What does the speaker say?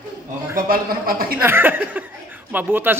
Oh, magbabalot ka ng papaitan. Mabutas.